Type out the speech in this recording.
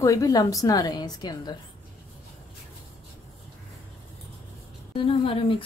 कोई भी लम्प्स ना रहे इसके अंदर। ना हमारा मिक्स।